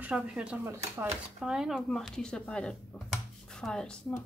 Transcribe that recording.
Schraube ich mir jetzt nochmal das Falzbein und mache diese beiden Falzen noch.